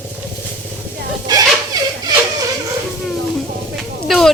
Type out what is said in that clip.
ดู